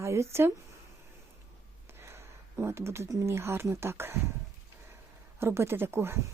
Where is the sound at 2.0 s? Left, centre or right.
Right.